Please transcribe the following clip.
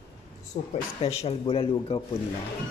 Super special bulalugaw po nila.